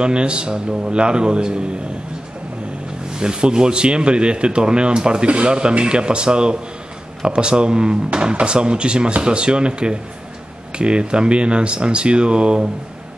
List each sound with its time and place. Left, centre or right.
0.0 s speech: right
3.1 s speech: right